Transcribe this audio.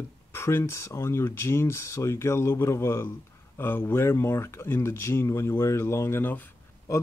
Prints on your jeans, so you get a little bit of a wear mark in the jean when you wear it long enough.